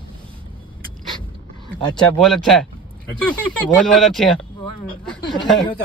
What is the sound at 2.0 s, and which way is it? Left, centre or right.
Speech, centre.